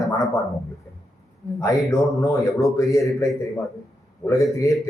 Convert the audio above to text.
மனப்பான்மை உங்களுக்கு? I don't know எவ்வளோ பெரிய ரிப்ளை தெரியுமா அது? உலகத்திலேயே.